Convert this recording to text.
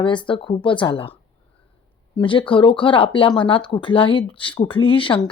त्यावेळेस तर खूपच आला. म्हणजे खरोखर आपल्या मनात कुठलीही शंका.